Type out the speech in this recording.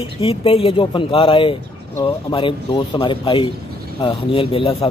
ईद पे ये जो फनकार आए, हमारे दोस्त, हमारे भाई हनी अलबेला साहब।